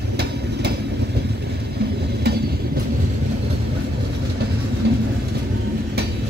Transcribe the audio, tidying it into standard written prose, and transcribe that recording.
(no speech)